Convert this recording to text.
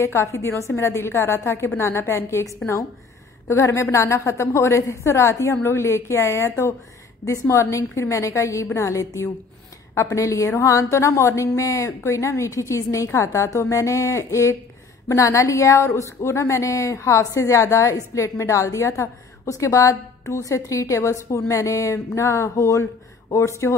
काफ़ी दिनों से मेरा दिल कर रहा था कि बनाना पैनकेक्स बनाऊं, तो घर में बनाना ख़त्म हो रहे थे, तो रात ही हम लोग लेके आए हैं। तो this morning फिर मैंने कहा यही बना लेती हूँ अपने लिए। रूहान तो ना मॉर्निंग में कोई ना मीठी चीज़ नहीं खाता, तो मैंने एक बनाना लिया और उसको ना मैंने हाफ से ज़्यादा इस प्लेट में डाल दिया था। उसके बाद 2 से 3 टेबल स्पून मैंने ना होल ओट्स जो।